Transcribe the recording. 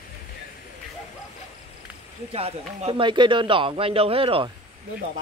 Thế mấy cây đơn đỏ của anh đâu hết rồi? Đơn đỏ.